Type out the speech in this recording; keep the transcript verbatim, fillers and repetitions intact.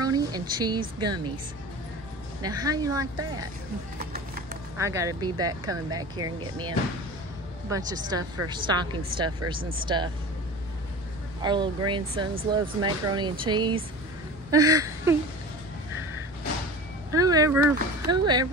Macaroni and cheese gummies. Now, how you like that? I gotta be back, coming back here and get me a bunch of stuff for stocking stuffers and stuff. Our little grandson loves macaroni and cheese. Whoever, whoever.